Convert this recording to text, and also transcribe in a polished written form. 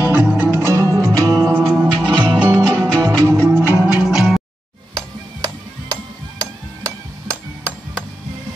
(no speech)